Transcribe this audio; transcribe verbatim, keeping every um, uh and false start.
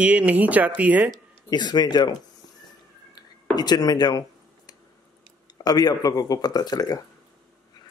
ये नहीं चाहती है इसमें जाऊं, किचन में जाऊं। अभी आप लोगों को पता चलेगा।